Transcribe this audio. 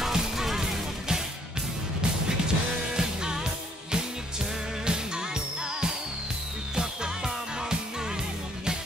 On me. You turn me up, then you turn me on. You drop the bomb on me.